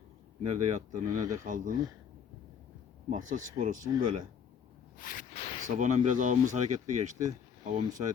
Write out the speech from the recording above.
Nerede yattığını, nerede kaldığını. Maksat spor olsun böyle. Sabahın biraz avımız hareketli geçti. Hava müsait.